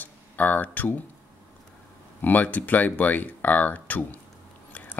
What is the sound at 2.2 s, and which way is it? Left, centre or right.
Speech, left.